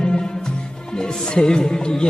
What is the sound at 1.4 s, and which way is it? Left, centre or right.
Music, left.